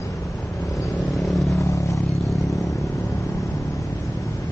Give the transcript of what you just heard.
(no speech)